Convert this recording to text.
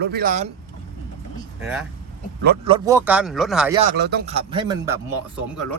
รถพี่ร้าน เห็นไหม รถพวกกัน รถหายากเราต้องขับให้มันแบบเหมาะสมกับรถ